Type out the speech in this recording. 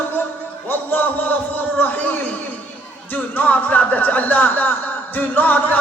Wallahu ghafurur rahim. Do not love that Allah. Do not.